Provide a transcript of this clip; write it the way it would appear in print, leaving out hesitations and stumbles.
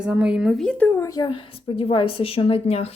За моїми відео. Я сподіваюся, що на днях.